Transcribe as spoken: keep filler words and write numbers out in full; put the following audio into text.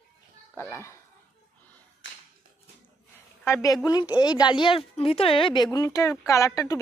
Colour. আর বেগুনি, এই ডালিয়ার ভিতরে বেগুনিটার কালারটা একটু।